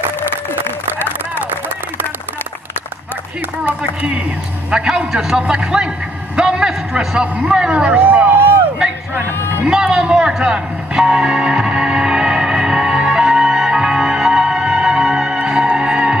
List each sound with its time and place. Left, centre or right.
3.6 s speech: right
4.6 s a man's voice: centre
8.0 s speech: right
9.7 s music: centre